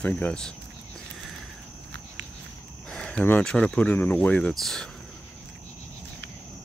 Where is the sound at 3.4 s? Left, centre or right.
Centre.